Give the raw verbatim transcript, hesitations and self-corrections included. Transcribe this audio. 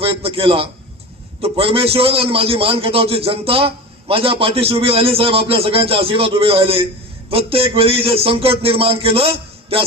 प्रयत्न केला तर परमेश्वर आणि माझी मान खटावची जनता माझ्या पाठीशी उभी राहिली साहेब. आपल्या सगळ्यांच्या आशीर्वाद उभे राहिले. प्रत्येक वेळी जे संकट निर्माण केलं त्या.